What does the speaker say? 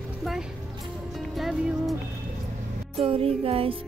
Bye. Love you. Sorry guys.